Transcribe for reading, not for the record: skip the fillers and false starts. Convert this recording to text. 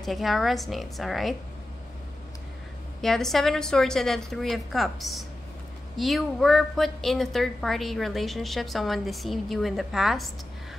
Take it how it resonates, all right? Yeah, the Seven of Swords and then Three of Cups. You were put in a third-party relationship. Someone deceived you in the past.